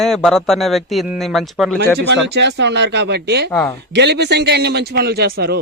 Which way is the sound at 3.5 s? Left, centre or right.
Centre.